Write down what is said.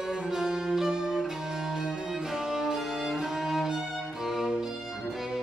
(no speech)